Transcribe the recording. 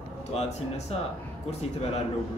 ጠዋት ሲነሳ ቁርስ የት እበላለሁ ብሎ።